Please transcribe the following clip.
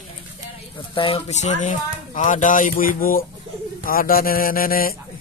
Tengok di sini ada ibu-ibu, ada nenek-nenek.